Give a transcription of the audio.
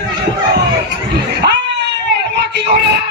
এই, তোমরা কি করে?